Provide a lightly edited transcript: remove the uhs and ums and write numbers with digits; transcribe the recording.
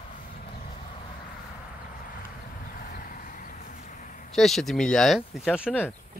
Και έχει τη μηλιά, δικιά σου είναι.